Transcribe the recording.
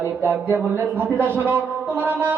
ডাক দিয়ে বললেন, ভাতিজা শোনো, তোমার মা।